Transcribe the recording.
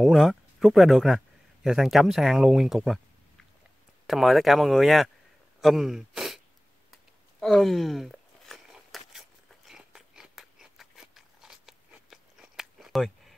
Mủ nữa, rút ra được nè. Giờ sang chấm sang ăn luôn nguyên cục rồi. Mời tất cả mọi người nha.